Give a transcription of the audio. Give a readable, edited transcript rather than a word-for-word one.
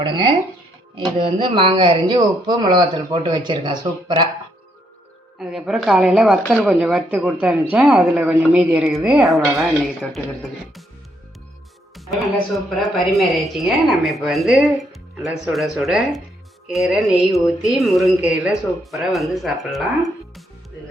போடுங்க. இது வந்து மாங்காய் அரிஞ்சு உப்பு மிளகாத்தூள் போட்டு வச்சுருக்கேன் சூப்பராக. அதுக்கப்புறம் காலையில் வத்தல் கொஞ்சம் வறுத்து கொடுத்து அனுப்பிச்சேன். அதில் கொஞ்சம் மீதி இருக்குது. அவ்வளோதான் இன்றைக்கி தொட்டுக்கிறதுக்கு. நல்லா சூப்பராக பரிமாறியாச்சுங்க. நம்ம இப்போ வந்து நல்லா சுட சுட கீரை நெய் ஊற்றி முருங்கைக்கீரையில் சூப்பராக வந்து சாப்பிட்லாம். இது.